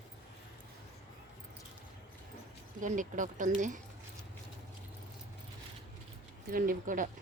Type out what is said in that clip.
ఇదిగోండి ఇక్కడ ఒకటి ఉంది. ఇదిగోండి ఇవి కూడా.